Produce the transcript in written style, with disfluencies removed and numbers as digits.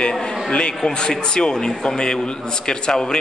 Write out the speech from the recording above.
Le confezioni, come scherzavo prima.